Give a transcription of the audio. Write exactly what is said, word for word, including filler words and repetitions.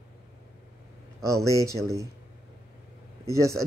Allegedly. It's just.